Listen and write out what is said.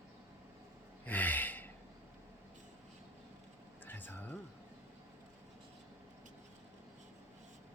그래서.